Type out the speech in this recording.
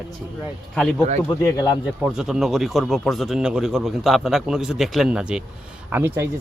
খালি বক্তব্য দিয়ে গেলাম যে পর্যটন নগরী করব, পর্যটন নগরী করব, কিন্তু আপনারা কোনো কিছু দেখলেন না। যে আমি চাই যে।